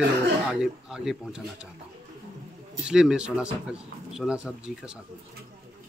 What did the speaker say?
लोगों को आगे आगे पहुंचाना चाहता हूँ। इसलिए मैं सोना साहब जी का साथ हूँ।